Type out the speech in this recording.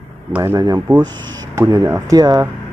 Mainannya Empus, punyanya Afia.